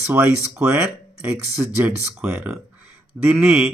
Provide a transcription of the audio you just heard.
Y square XZ square. దీన్ని